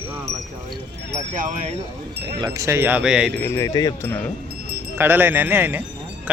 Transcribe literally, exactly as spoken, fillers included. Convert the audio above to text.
లక్ష యాభై ఐదు. లక్ష యాభై ఐదు వేలు అయితే చెప్తున్నారు. కడలైన అన్నీ అయినాయి.